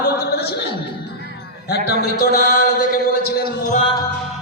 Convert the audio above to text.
বলতে পেরেছিলেন? একটা মৃত ডাল দেখে বলেছিলেন মোরা।